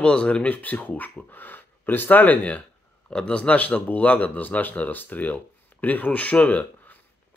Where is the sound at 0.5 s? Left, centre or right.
Left.